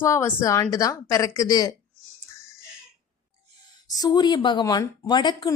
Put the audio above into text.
விஸ்வாவசு ஆண்டு தான் பிறக்குது. சூரிய பகவான் வடக்கு